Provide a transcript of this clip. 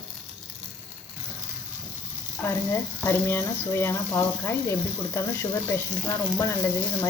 பாருங்கள், அருமையான சுவையான பாவக்காய். இது எப்படி கொடுத்தாலும் சுகர் பேஷண்ட்டுக்கெலாம் ரொம்ப நல்லது. இது மாதிரி.